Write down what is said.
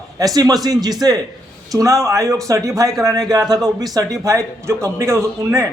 ऐसी मशीन जिसे चुनाव आयोग सर्टिफाई कराने गया था, तो वो भी सर्टिफाई जो कंपनी का उनने।